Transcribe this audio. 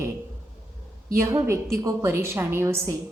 है। यह व्यक्ति को परेशानियों से।